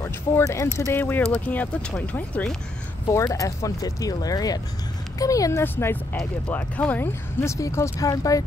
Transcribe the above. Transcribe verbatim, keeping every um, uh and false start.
George Ford, and today we are looking at the twenty twenty-three Ford F one fifty Lariat. Coming in this nice agate black coloring, this vehicle is powered by a